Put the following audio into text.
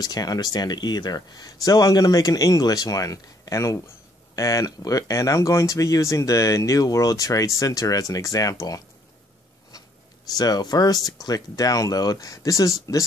Can't understand it either. So I'm going to make an English one, and I'm going to be using the New World Trade Center as an example. So first, click download. This is